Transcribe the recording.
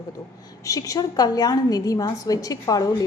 હતો. શિક્ષણ કલ્યાણ નિધિમાં સ્વૈચ્છિક ફાળો.